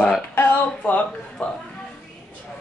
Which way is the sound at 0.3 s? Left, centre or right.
Left.